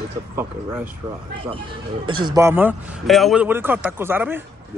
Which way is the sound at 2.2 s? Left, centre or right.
Centre.